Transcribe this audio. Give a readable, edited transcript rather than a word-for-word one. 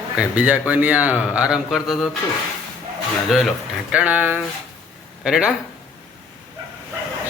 કઈ બીજા કોઈ આ આરામ કરતો તો શું? અને જોઈ લો, ઢાંટણા કરેડા.